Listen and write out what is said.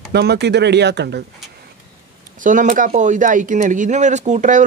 നമുക്കിത് റെഡിയാക്കേണ്ടത്. സോ നമുക്കപ്പോൾ ഇത് അയക്കുന്നതായിരിക്കും. ഇതിന് വേറെ സ്ക്രൂ ഡ്രൈവർ.